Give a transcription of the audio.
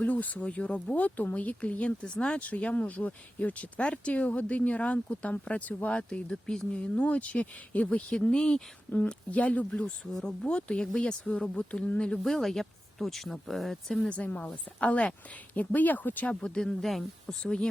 Свою роботу, мої клієнти знають, що я можу і о 4 годині ранку там працювати, і до пізньої ночі, і вихідний. Я люблю свою роботу. Якби я свою роботу не любила, я б точно цим не займалася. Але якби я хоча б один день у своєму